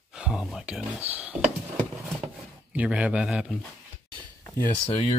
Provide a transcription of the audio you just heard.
Oh my goodness. You ever have that happen? Yeah, so